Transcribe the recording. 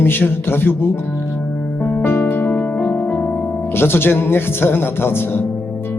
Mi się trafił Bóg, że codziennie chcę na tacę.